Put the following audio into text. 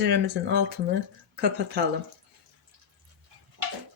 Tenceremizin altını kapatalım.